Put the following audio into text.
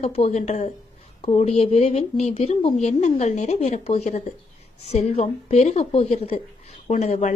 போகின்றது. கூடிய விரைவில் நீ விரும்பும் எண்ணங்கள் நிறைவேறப் போகிறது. செல்வம் பெருகப் போகிறது. உனது.